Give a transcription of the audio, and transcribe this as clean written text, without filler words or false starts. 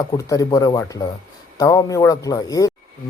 कुठंतरी बरं वाटलं. तेव्हा मी ओळखलं एक.